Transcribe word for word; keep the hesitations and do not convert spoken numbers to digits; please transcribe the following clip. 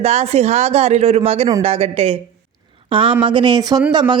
ദാസി ഹാഗാറിൽ ഒരു മകനുണ്ടാകട്ടെ. ആ മകനെ സ്വന്തം മകൻ.